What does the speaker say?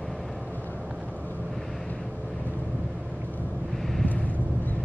(no speech)